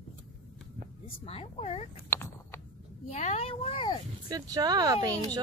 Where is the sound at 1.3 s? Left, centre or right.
Left.